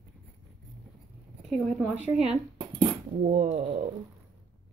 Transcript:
Okay, go ahead and wash your hand. Whoa.